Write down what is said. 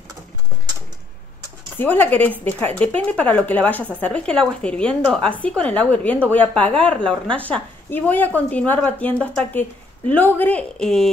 Si vos la querés dejar, depende para lo que la vayas a hacer. ¿Ves que el agua está hirviendo? Así con el agua hirviendo voy a apagar la hornalla y voy a continuar batiendo hasta que logre